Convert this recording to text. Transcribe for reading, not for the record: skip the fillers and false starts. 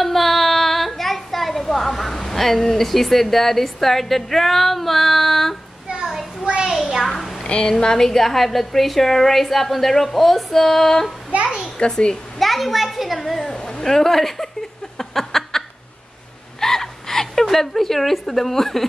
Drama. Daddy started the drama. And she said, Daddy start the drama. So it's way up. And Mommy got high blood pressure, raised up on the rope also. Daddy. Kasi Daddy went to the moon. Your blood pressure raised to the moon.